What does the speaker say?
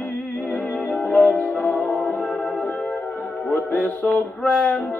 Love song would be so grand.